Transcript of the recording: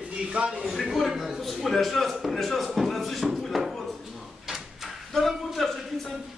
Fiecare... Grigore spune așa, spune așa, se contrazice, pui la vot. Dar am votat ședința.